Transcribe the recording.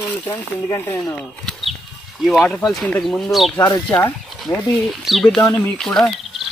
ఉంది ఫ్రెండ్స్, ఎందుకంటే నేను ఈ వాటర్ ఫాల్స్కి ఇంతకు ముందు ఒకసారి వచ్చా, మేబీ చూపిద్దామని మీకు కూడా.